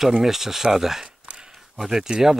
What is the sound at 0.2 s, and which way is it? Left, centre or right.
Speech, centre.